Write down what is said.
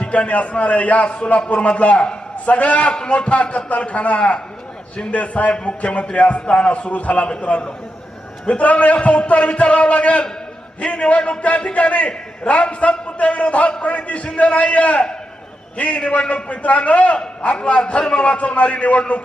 ठिकाणी असणाऱ्या या सोलापूर मधला सगळ्यात मोठा कत्तलखाना शिंदे साहेब मुख्यमंत्री असताना सुरू झाला. मित्रांनो, याचं उत्तर विचारावं लागेल. ही निवडणूक त्या ठिकाणी राम सातपुते विरोधात प्रणिती शिंदे नाहीये. ही निवडणूक मित्रांनो, आपला धर्म वाचवणारी निवडणूक.